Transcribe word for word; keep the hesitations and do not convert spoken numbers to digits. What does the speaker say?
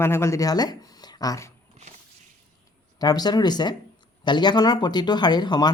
হৈ গ'ল তেতিয়াহ'লে? আঠ। তাৰপিছত সুধিছে, তালিকাখনৰ প্ৰতিটো শাৰীত সমান।